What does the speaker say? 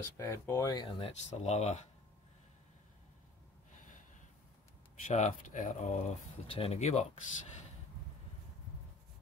This bad boy, and that's the lower shaft out of the Turner gearbox.